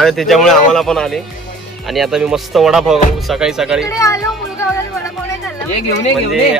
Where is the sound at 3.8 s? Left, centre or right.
Centre.